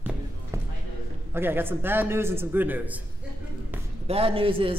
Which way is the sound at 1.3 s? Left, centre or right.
Centre.